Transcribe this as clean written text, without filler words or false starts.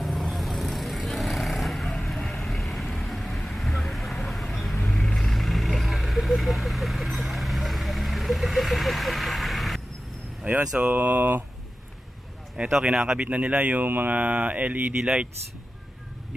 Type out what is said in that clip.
Ayun, so ito, kinakabit na nila yung mga LED lights.